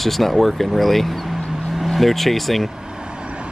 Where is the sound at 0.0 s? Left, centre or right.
Centre.